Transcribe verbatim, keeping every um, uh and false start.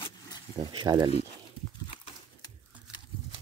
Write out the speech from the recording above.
Ito, Shadali.